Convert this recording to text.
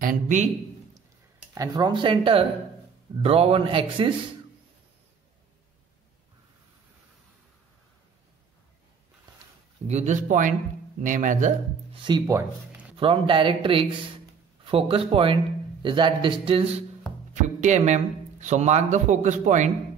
And B, and from center draw one axis. Give this point name as a C point. From directrix, focus point is at distance 50 mm. So mark the focus point.